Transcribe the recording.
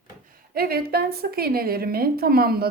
Evet, ben sık iğnelerimi tamamladım.